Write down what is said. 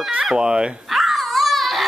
Fly.